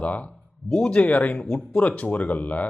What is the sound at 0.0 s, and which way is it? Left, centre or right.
Speech, left.